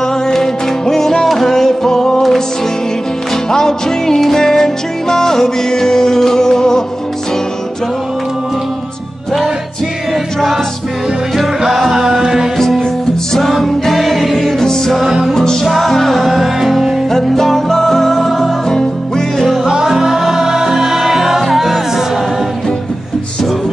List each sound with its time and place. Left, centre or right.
0.0 s music: centre
3.4 s music: centre
11.3 s music: centre
12.5 s music: centre
14.6 s music: centre
15.0 s music: centre
15.3 s music: centre
15.6 s music: centre
17.1 s music: centre
19.6 s music: centre